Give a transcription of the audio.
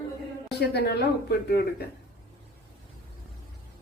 ആവശ്യത്തിനുള്ള ഉപ്പിട്ട് കൊടുക്കുക.